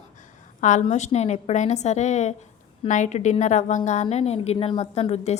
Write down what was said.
Almost నేను ఎప్పుడైనా సరే నైట్ డిన్నర్ అవ్వంగానే నేను గిన్నెలు మొత్తం.